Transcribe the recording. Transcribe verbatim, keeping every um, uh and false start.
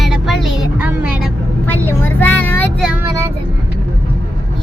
അമ്മയുടെ പള്ളിയിൽ അമ്മയുടെ പല്ലുമുറി സാധനം വെച്ച് അമ്മ.